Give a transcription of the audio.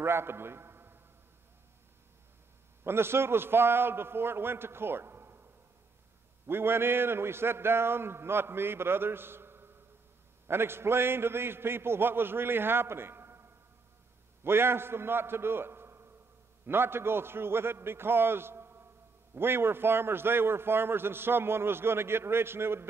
Rapidly. When the suit was filed before it went to court, we went in and we sat down, not me but others, and explained to these people what was really happening. We asked them not to do it, not to go through with it, because we were farmers, they were farmers, and someone was going to get rich and it would